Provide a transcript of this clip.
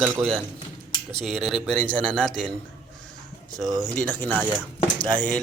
Ko yan kasi re-referensya na natin. So hindi na kinaya dahil.